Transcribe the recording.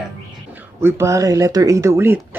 Uy pare, letter A daw ulit.